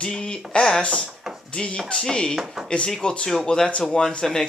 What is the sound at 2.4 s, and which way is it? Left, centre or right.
Speech, centre.